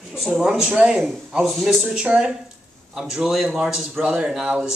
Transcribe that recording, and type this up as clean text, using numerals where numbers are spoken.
So I'm Trey, and I was Mr. Trey. I'm Julian, Lawrence's brother, and I was